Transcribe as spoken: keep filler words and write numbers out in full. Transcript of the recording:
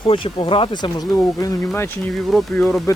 Хоче погратися, можливо, в Україну, Німеччині, в Європі його робити.